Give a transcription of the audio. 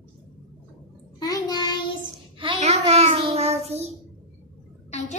Hi guys. Hi Hello, Rosie. Rosie. I